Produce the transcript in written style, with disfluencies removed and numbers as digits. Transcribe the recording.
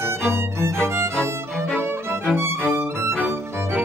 (no speech)